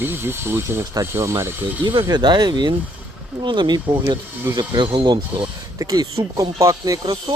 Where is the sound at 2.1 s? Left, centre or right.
Right.